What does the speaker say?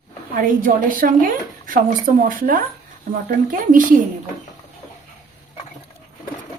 আর এই জলের সঙ্গে সমস্ত মশলা মটনকে মিশিয়ে নেব।